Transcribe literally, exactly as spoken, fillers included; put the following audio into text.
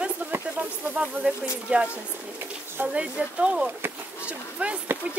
Висловити вам слова великої вдячності, але й для того, щоб ви подякували.